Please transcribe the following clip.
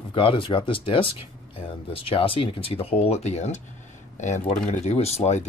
We've got is we've got this disc and this chassis, and you can see the hole at the end. And what I'm going to do is slide